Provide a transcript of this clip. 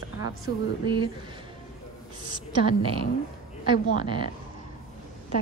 Absolutely stunning. I want it.